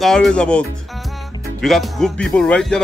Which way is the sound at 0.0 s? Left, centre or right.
Centre.